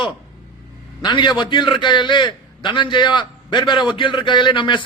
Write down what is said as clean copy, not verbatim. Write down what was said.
ನನಗೆ ವಕೀಲರ ಕೈಯಲ್ಲಿ, ಧನಂಜಯ, ಬೇರೆ ಬೇರೆ ವಕೀಲರ ಕೈಯಲ್ಲಿ ನಮ್ಮ ಹೆಸರು.